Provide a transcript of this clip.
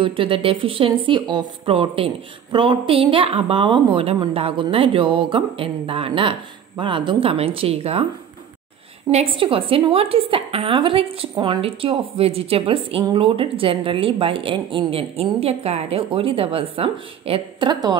Due to the deficiency of protein? പ്രോട്ടീൻ്റെ അഭാവം മൂലമുണ്ടാകുന്ന രോഗം എന്താണ്? അപ്പോൾ അതും കമൻറ്റ് ചെയ്യുക. Next question, what is the average quantity of vegetables included generally by an Indian? ഇന്ത്യക്കാർ ഒരു ദിവസം എത്രത്തോളം